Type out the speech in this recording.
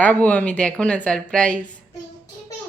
আমি, দেখো না সারপ্রাইজ।